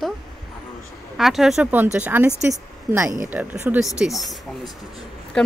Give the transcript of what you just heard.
তো 1850। আনস্টিচ নাই, এটা শুধু স্টিচ। কারণ।